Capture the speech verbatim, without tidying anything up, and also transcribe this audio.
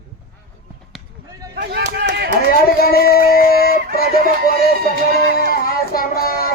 आणि या ठिकाणी प्राध्यापक वारे संघाने हा सामना.